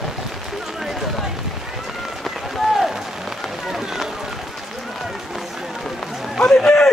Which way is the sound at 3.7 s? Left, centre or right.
Centre.